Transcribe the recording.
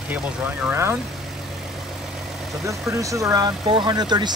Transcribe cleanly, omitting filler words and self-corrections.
Cables running around. So this produces around 436